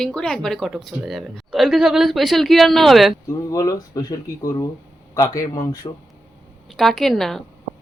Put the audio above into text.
করে একবারে কটক চলে যাবে। কালকে সকালে স্পেশাল কি রান্না হবে? তুমি বলো স্পেশাল কি করবো? কাকের মাংস। কাকের না।